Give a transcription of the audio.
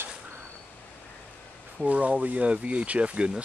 For all the VHF goodness.